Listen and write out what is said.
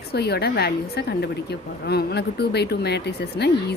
X ஒய்யோட வேல்யூஸை கண்டுபிடிக்க போகிறோம். உனக்கு 2 by 2 மேட்ரிசஸ்னால்.